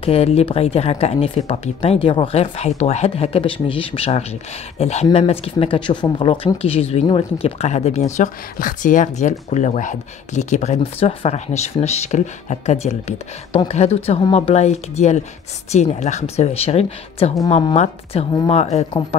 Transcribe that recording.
اللي بغى يدير هكا un effet papier peint يديرو غير في حيط واحد هكا باش ما يجيش مشارجي. الحمامات كيف ما كتشوفوا مغلوقين كيجي زوينين، ولكن كيبقى هذا bien sûr الاختيار ديال كل واحد. اللي كيبغي المفتوح فراه حنا شفنا الشكل هكا ديال البيض. Donc هادو حتى هما بلايك ديال 60 على 25، حتى هما mat، حتى هما compact.